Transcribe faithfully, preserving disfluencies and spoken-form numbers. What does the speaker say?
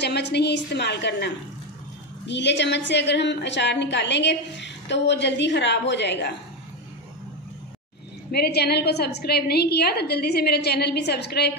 चम्मच नहीं इस्तेमाल करना। गीले चम्मच से अगर हम अचार निकालेंगे तो वो जल्दी ख़राब हो जाएगा। मेरे चैनल को सब्सक्राइब नहीं किया तो जल्दी से मेरा चैनल भी सब्सक्राइब।